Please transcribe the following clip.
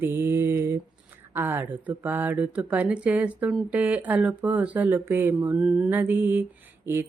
ఆడుతూ పాడుతూ పని చేస్తుంటే అలుపు సలుపేమున్నది. ఈ.